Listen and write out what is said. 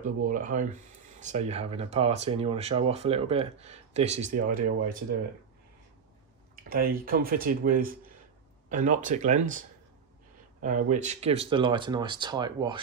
The wall at home, so you're having a party and you want to show off a little bit, this is the ideal way to do it. They come fitted with an optic lens, which gives the light a nice tight wash.